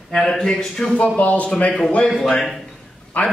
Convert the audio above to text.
And it takes two footballs to make a wavelength. I've